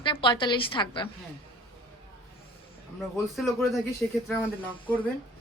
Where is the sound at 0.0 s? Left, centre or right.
Centre.